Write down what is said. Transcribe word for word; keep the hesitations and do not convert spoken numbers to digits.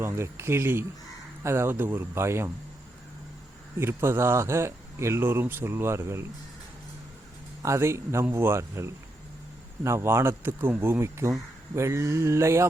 கிளி, அதாவது ஒரு பயம் இருப்பதாக எல்லோரும் சொல்வார்கள், அதை நம்புவார்கள். நான் வானத்துக்கும் பூமிக்கும் வெள்ளையாக.